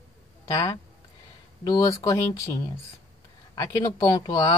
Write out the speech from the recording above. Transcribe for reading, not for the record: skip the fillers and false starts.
tá? Duas correntinhas. Aqui no ponto alto.